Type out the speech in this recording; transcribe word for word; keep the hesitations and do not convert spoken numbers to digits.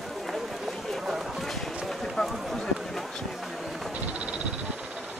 C'est pas vous, vous avez marché.